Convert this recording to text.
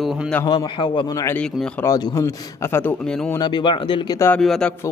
وهو محرم عليكم إخراجهم. أفتؤمنون ببعض الكتاب وتكفرون.